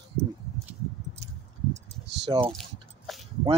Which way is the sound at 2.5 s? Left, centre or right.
Centre.